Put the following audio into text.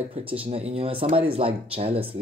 Practitioner in you. Somebody's like jealous.